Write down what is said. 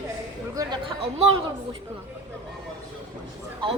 얼굴 엄마 얼굴 보고 싶구나.